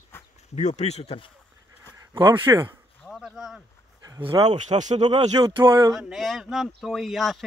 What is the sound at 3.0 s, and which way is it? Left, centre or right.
Speech, centre.